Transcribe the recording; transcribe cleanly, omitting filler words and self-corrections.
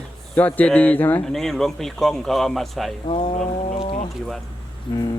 ยอดเจดีย์ใช่ไหม อันนี้หลวงพี่ก้องเขาเอามาใส่หลวงพี่ที่วัด อืม